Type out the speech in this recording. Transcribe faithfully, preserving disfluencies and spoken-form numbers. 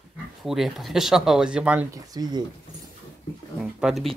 Фурия побежала возле маленьких свиней. Подбит.